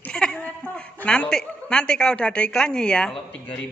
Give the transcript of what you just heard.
Nanti kalau udah ada iklannya ya. Kalau 3.000.